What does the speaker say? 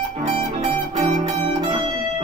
(no speech)